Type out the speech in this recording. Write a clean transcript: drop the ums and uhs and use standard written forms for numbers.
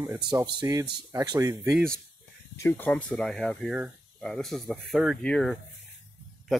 It self-seeds. Actually, these two clumps that I have here, this is the third year that